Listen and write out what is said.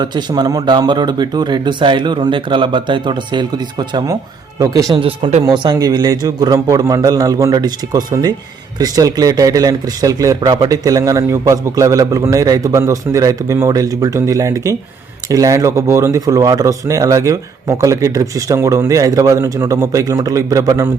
వచ్చేసి మనము డాంబర్ road bit, red Sailu, 2 ఎకరాల బత్తాయి తోట సేల్కు తీసుకొచ్చాము. లొకేషన్ చూసుకుంటే మోసాంగి విలేజ్, గుర్రంపోడు మండల్, నల్గొండ డిస్టిక్ వస్తుంది. Crystal clear title and crystal clear property. Telangana new pass బుక్లు అవైలబుల్గా ఉన్నాయి. రైతు బంధు వస్తుంది. రైతు బీమా కూడా ఎలిజిబిలిటీ ఉంది ఈ ల్యాండ్కి. ఈ ల్యాండ్లో ఒక బోర్ ఉంది, ఫుల్ వాటర్ వస్తున్నాయి. అలాగే మొక్కలకి డ్రిప్ సిస్టమ్ కూడా ఉంది. హైదరాబాద్ నుంచి 130 కిలోమీటర్లు, ఇబ్రహీంపట్నం నుంచి.